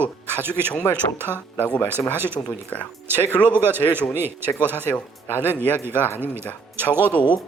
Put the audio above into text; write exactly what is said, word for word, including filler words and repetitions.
가죽이 정말 좋다 라고 말씀을 하실 정도니까요. 제 글러브가 제일 좋으니 제 거 사세요 라는 이야기가 아닙니다. 적어도.